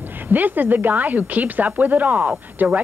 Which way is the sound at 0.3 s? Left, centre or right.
Right.